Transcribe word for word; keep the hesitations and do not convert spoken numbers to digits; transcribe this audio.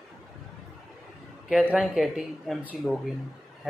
Catherine Katie McLaughlin.